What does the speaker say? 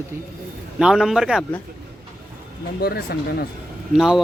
नाव, number काय आपला? Number नाही सांगता ना. नाव.